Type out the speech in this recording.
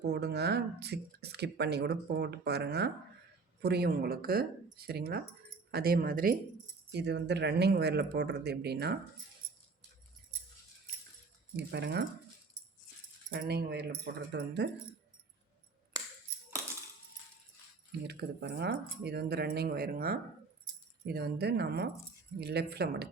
போடுங்க, ஸ்கிப் பண்ணி கூட போட்டு பாருங்கள், புரியும் உங்களுக்கு. சரிங்களா? அதே மாதிரி இது வந்து ரன்னிங் ஒயரில் போடுறது எப்படின்னா, இங்கே பாருங்கள், ரன்னிங் ஒயரில் போடுறது வந்து இருக்குது பாருங்கள். இது வந்து ரன்னிங் ஒயருங்க. இது வந்து நம்ம லெஃப்டில்.